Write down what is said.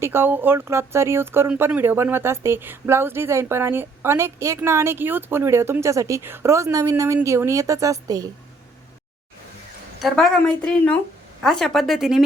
टिकाऊ old क्लॉथचा reuse करून पण व्हिडिओ बनवत असते, ब्लाऊज डिझाईन पण आणि अनेक एक ना अनेक युजफुल व्हिडिओ तुमच्यासाठी रोज नवीन नवीन घेऊन येतच असते. तर बघा मैत्रिणींनो, अशा पद्धतीने मी.